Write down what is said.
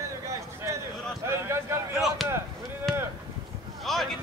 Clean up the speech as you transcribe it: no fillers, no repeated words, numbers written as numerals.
Hey, you guys gotta be on that. Win in there.